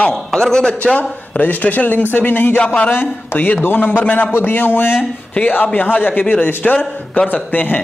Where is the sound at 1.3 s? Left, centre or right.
Left.